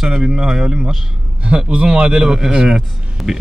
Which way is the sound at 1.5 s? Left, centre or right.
Right.